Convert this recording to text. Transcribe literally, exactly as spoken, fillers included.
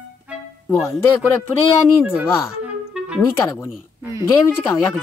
もう、で、これプレイヤー人数はにからごにん。うん。ゲーム時間は約